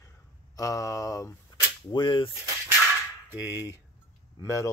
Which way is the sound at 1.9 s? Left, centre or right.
Left.